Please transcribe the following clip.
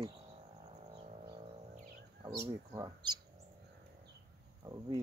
Abụbụ iko ha. Abụbụ.